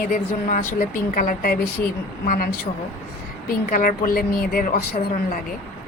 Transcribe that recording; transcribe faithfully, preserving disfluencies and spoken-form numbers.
মেয়েদের জন্য আসলে পিঙ্ক কালারটাই বেশি মানানসহ। পিঙ্ক কালার পরলে মেয়েদের অসাধারণ লাগে।